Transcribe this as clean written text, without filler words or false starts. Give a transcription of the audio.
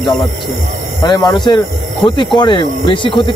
জ্বালাচ্ছে, মানে মানুষের ক্ষতি করে, বেশি ক্ষতি।